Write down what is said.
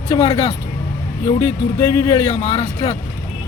मार्ग असतो. एवढी दुर्दैवी वेळ या महाराष्ट्रात.